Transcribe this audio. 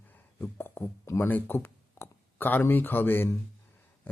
মানে খুব কার্মিক হবেন।